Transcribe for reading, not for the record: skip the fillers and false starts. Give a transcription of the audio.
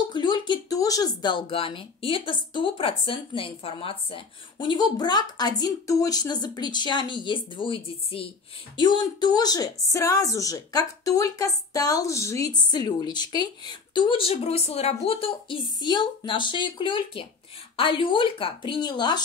К Лёльке тоже с долгами, и это стопроцентная информация. У него брак один точно за плечами, есть двое детей. И он тоже сразу же, как только стал жить с Лёлечкой, тут же бросил работу и сел на шею к Лёльке. А Лёлька приняла